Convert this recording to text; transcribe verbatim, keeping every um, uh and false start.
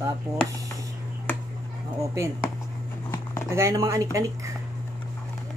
Tapos, open. Kagaya ng mga anik-anik.